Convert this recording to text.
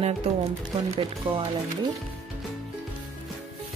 వంపుకొని పెట్టుకోవాలండి.